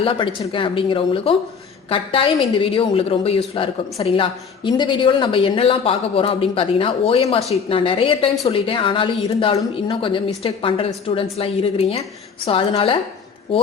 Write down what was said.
நல்லா படிச்சிருக்கேன் அப்படிங்கிறவங்களுக்கும் கட்டாயம் இந்த வீடியோ உங்களுக்கு ரொம்ப யூஸ்ஃபுல்லாக இருக்கும். சரிங்களா? இந்த வீடியோவில் நம்ம என்னெல்லாம் பார்க்க போகிறோம் அப்படின்னு பார்த்தீங்கன்னா, OMR sheet நான் நிறைய டைம் சொல்லிட்டேன். ஆனாலும் இருந்தாலும் இன்னும் கொஞ்சம் மிஸ்டேக் பண்ணுற ஸ்டூடெண்ட்ஸ்லாம் இருக்கிறீங்க. ஸோ அதனால